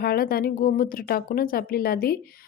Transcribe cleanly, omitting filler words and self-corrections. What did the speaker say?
हळद आणि गोमूत्र टाकूनच आपली लादी.